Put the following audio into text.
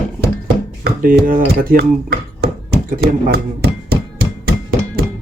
รสดีแล้วก็กระเทียม กระเทียมปั่น